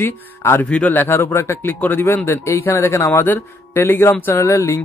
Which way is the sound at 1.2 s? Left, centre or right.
Left.